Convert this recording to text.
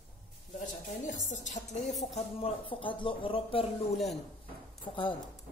اللي غتعطيني خصها تحط ليا فوق هاد ال repère الأولاني، فوق هذا.